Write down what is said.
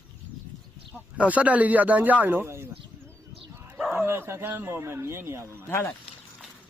အဲ့စက်တပ်လှေကြီး အသံကြားပြီနော်။ ဒီမှာ စခန်းပေါ်မှာ မြင်နေရပါမှာ။ ထားလိုက်။